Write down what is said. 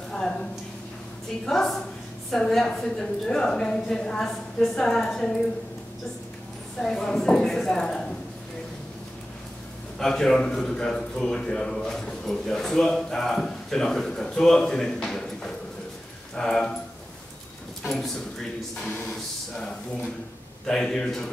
TCOS. So without further ado, I'm going to ask Josiah to just say a few things about it. Kia ora koutou katoa i te aroha atu o te Atua. Tēnā koutou katoa, tēnei te mihi atu ki a koutou. Warm Pacific greetings to you all this warm day here in.